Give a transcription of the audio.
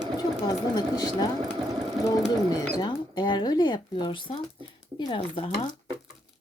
Çok fazla nakışla doldurmayacağım. Eğer öyle yapıyorsam biraz daha.